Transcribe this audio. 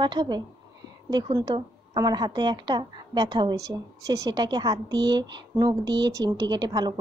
পাঠাবে? দেখুন তো, আমার হাতে একটা ব্যথা হয়েছে, সে সেটাকে হাত দিয়ে নখ দিয়ে চিমটি কেটে ভালো।